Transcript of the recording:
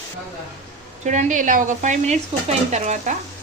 చూడండి, ఇలా ఒక 5 మినిట్స్ కుక్ అయిన తర్వాత.